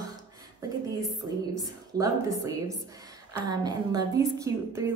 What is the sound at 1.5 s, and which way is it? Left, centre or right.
A woman's voice, centre.